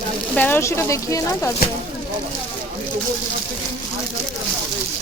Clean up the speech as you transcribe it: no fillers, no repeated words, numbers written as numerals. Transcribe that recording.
বেনারসিটা দেখিয়ে না তারপরে।